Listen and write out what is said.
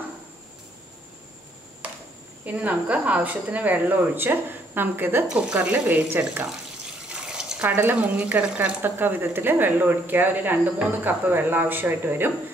ഇനി നമുക്ക് ആവശ്യത്തിന് വെള്ളം ഒഴിച്ച് നമുക്കിത് കുക്കറിൽ വേവിച്ചെടുക്കാം. കടല മുങ്ങിക്കിടക്കത്തക്ക വിധത്തിൽ വെള്ളം ഒഴിക്കുക. ഒരു 2-3 കപ്പ് വെള്ളം ആവശ്യമായിട്ട് വരും.